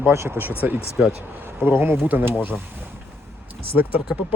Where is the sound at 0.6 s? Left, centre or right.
Right.